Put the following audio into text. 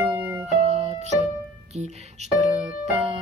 Druhá, třetí, čtvrtá.